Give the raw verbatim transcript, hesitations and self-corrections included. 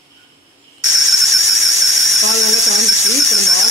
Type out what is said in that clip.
பால் நல்லா காஞ்சிச்சு. இப்போ நம்ம